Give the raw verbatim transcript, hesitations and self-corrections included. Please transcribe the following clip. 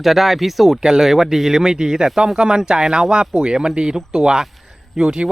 จะได้พิสูจน์กันเลยว่าดีหรือไม่ดี แต่ต้อมก็มั่นใจนะว่าปุ๋ยมันดีทุกตัว อยู่ที่